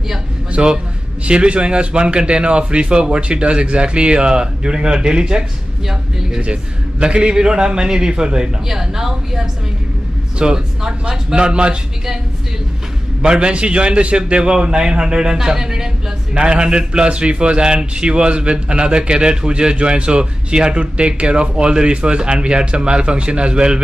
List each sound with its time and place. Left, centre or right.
0.6 s a man's voice: right
6.4 s a man's voice: right
11.3 s a man's voice: right
13.2 s a man's voice: right